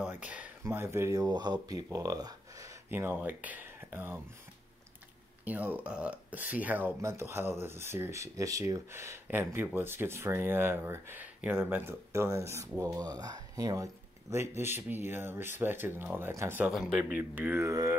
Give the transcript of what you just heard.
Like, my video will help people, you know, like, see how mental health is a serious issue, and people with schizophrenia or, you know, their mental illness will, you know, like, they should be respected and all that kind of stuff. And baby,